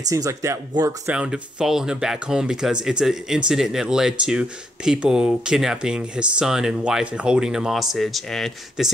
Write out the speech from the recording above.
It seems like that work following him back home because it's an incident that led to people kidnapping his son and wife and holding them hostage. And this